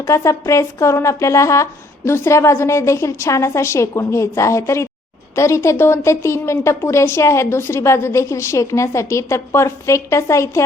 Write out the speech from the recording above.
हलकासा प्रेस करून आपल्याला हा दुसऱ्या बाजूने देखील छान असा शेकून घ्यायचा आहे. तर इथे 2 ते 3 मिनटं पुरेसे आहेत दुसरी बाजू देखील शेकण्यासाठी. तर परफेक्ट असा इथे.